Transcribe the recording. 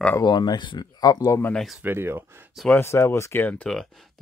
Or upload my next video. So with that said, let's get into it.